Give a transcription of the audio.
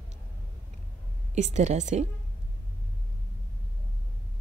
इस तरह से।